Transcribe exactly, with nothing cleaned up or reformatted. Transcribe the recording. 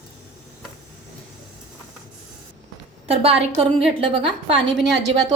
तर बारीक करून घेतलं बघा, पाणी बिणी अजिबात.